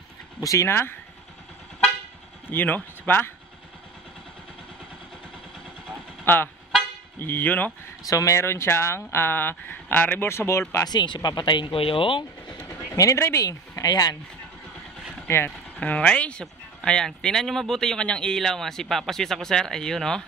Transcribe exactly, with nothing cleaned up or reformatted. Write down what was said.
Busina. You know, pa? Ah. You know. So meron siyang uh, uh, reversible passing. So papatayin ko yung mini driving. Ayan. Ayan. Okay. So ayan, tingnan nyo mabuti yung kanyang ilaw, mga si Papa Switch ako, sir. Ayun, oh.